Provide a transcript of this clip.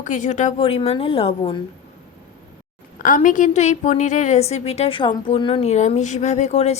কিছুটা পরিমাণে লবণ। আমি কিন্তু এই পনিরের রেসিপিটা সম্পূর্ণ নিরামিষভাবে করেছি।